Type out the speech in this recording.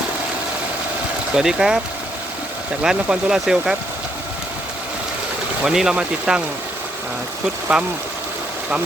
สวัสดีครับ จากร้านนครโซลาร์เซลล์ครับ วันนี้เรามาติดตั้ง ชุดปั๊ม